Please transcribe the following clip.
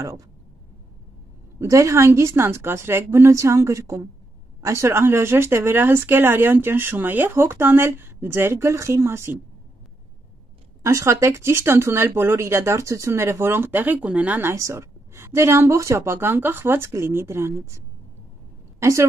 Ձեր հանգիստն անցկացրեք բնության գրկում։ Այսօր անհրաժեշտ է վերահսկել արյան ճնշումը և հոգ տանել ձեր գլխի մասին։ Աշխատեք ճիշտ ընդունել բոլոր իրադարձությունները, որոնք տեղի կունենան այսօր։ Ձեր ամբողջ ապագան կախված կլինի դրանից։ Այսօր։